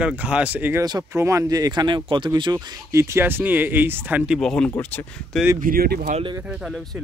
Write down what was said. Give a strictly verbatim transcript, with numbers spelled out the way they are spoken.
ঘাস, এগুলো সব প্রমাণ যে এখানে কত কিছু ইতিহাস নিয়ে এই স্থানটি বহন করছে। তো যদি ভিডিওটি ভালো লেগে থাকে তাহলে অবশ্যই।